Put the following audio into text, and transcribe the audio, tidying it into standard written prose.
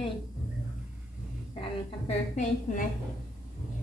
Pra mim tá perfeito, né?